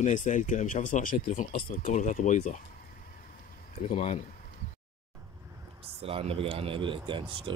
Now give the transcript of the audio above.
ربنا يسهل كده. مش عارف أصور عشان التليفون أصلا الكاميرا بتاعته بايظة. خليكم معانا. الصلاة على النبي يا جدعان، بدأت يعني تشتغل.